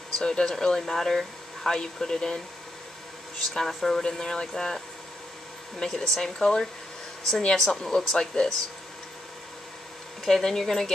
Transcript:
So it doesn't really matter how you put it in. Just kind of throw it in there like that. Make it the same color. So then you have something that looks like this. Okay, then you're going to